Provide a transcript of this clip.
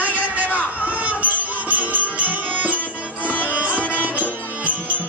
ದೇವ.